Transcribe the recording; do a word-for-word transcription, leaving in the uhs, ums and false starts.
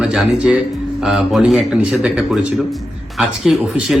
জানি যে বোলিংয়ে একটা নিষেধাজ্ঞা পড়েছিল। আজকে অফিসিয়াল।